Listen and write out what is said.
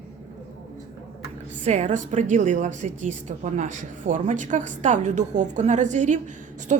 Все, розподілила все тісто по наших формочках, ставлю духовку на розігрів.